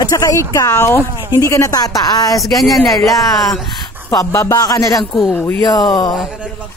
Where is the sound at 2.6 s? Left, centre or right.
Centre.